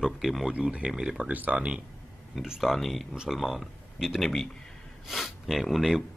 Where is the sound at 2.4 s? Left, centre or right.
Centre.